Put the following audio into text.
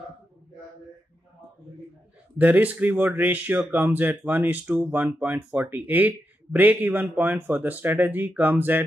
The risk reward ratio comes at 1:1.48. Break even point for the strategy comes at